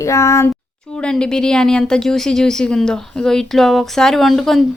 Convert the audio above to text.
ఇక చూడండి బిర్యానీ ఎంత జ్యూసీ జ్యూసీగా ఉందో. ఇగో ఇట్లా ఒకసారి వండుకొని.